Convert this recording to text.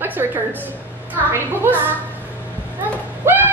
Alexa returns. Ready, boo-boos?